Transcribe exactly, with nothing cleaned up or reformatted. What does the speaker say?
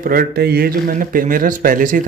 Product है ये जो मैंने मेरे पास पहले से ही था।